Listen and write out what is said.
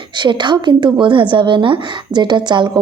সেটাও কিন্তু বোঝা যাবে না যেটা চাল।